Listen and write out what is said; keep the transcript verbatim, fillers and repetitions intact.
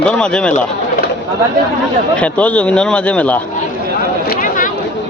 মাঝে মেলা, খেতৰ জমিনৰ মাঝে মেলা।